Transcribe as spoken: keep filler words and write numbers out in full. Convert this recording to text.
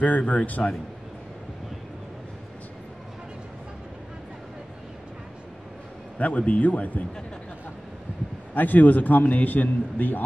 Very, very exciting. That would be you, I think. Actually, it was a combination. The